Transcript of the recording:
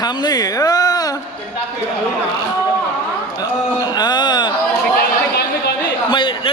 ทำนี่เออ เออ ไม่ก่อนพี่ ไม่